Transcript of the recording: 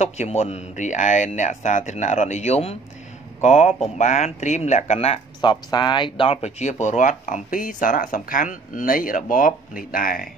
ទុកជាមុន រីឯអ្នកសាធារណរដ្ឋនិយមក៏ពុំបានត្រៀមលក្ខណៈផ្សព្វផ្សាយដល់ប្រជាពលរដ្ឋអំពីសារៈសំខាន់នៃរបបនេះដែរ។